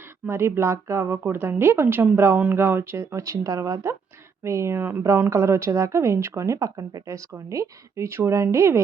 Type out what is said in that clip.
మరీ బ్లాక్గా అవ్వకూడదండి, కొంచెం బ్రౌన్గా వచ్చిన తర్వాత బ్రౌన్ కలర్ వచ్చేదాకా వేయించుకొని పక్కన పెట్టేసుకోండి. ఇవి చూడండి.